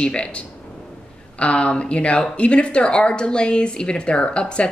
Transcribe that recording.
It. You know, even if there are delays, even if there are upsets,